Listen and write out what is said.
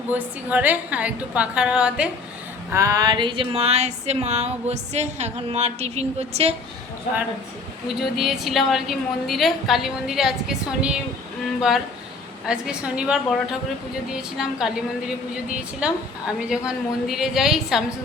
বসছি ঘরে আর একটু পাখার হাওয়াতে। আর এই যে মা এসছে, মাও বসছে, এখন মা টিফিন করছে। আর পুজো দিয়েছিলাম আর কি মন্দিরে, কালী মন্দিরে। আজকে শনিবার বড় ঠাকুরের পুজো দিয়েছিলাম, কালী মন্দিরে পুজো দিয়েছিলাম। আমি যখন মন্দিরে যাই।